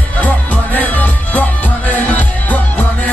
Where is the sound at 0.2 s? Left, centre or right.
Left.